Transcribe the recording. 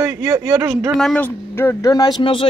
Yeah, there's nice mills.